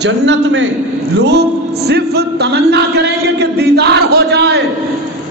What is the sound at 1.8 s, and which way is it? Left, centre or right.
A man's voice, right.